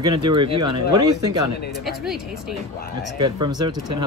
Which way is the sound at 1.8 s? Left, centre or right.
Centre.